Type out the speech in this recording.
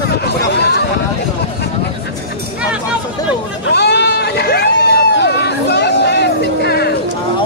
Olha!